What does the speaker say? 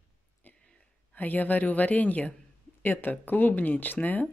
А я варю варенье. Это клубничное.